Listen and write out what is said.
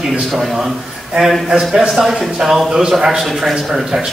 Going on. And as best I can tell, those are actually transparent textures.